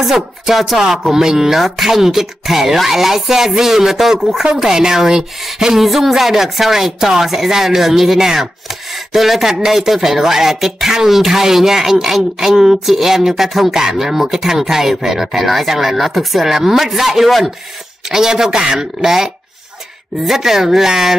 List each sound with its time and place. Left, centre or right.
0.0 s speech: centre
1.6 s speech: centre
5.9 s speech: centre
16.4 s speech: centre